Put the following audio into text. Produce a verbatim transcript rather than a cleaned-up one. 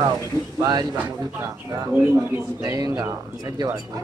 Baali bamubikanga, naye nga musajja wattu.